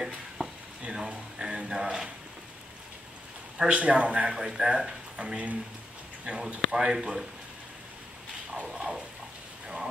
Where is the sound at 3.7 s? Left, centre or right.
Right.